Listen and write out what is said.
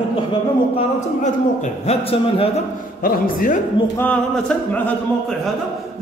أحبابنا مقارنة مع هذا الموقع، هذا الثمن هذا راه مزيان مقارنة مع هذا الموقع هذا.